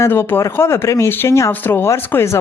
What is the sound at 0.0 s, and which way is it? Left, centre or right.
Speech, left.